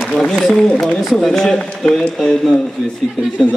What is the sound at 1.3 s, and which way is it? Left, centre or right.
A man's voice, centre.